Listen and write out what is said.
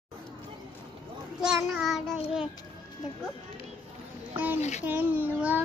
क्या आ रहा है देखो। 10 10 1।